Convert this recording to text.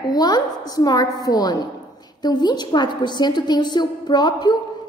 Own smartphone. Então, 24% tem o seu próprio